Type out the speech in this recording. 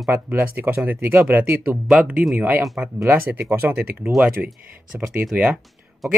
14.0.3 berarti itu bug di MIUI 14.0.2 cuy. Seperti itu ya. Oke,